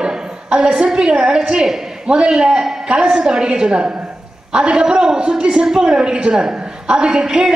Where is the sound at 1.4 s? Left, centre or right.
Right.